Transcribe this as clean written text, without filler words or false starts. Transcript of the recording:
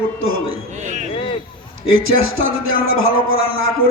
করতে হবে। এই চেষ্টা যদি আমরা ভালো করার না করি।